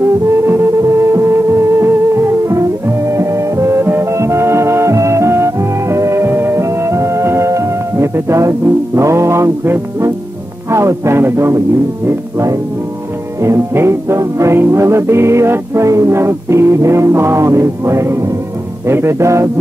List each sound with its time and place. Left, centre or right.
0.5 s music: right
10.7 s speech: right
13.4 s music: right